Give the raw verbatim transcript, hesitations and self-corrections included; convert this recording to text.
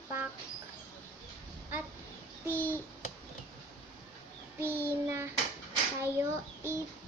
Pak at pi, pinatayo.